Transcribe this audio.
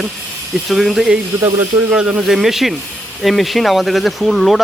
স্টকে কিন্তু এই জুতাগুলো তৈরি করার জন্য যে মেশিন, এই মেশিন আমাদের কাছে ফুল লোড।